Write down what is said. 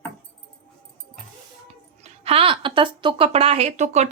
हा आता तो कपडा आहे तो कट.